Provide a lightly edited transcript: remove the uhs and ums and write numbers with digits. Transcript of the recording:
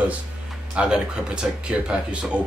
I got a Crep Protect care package to open.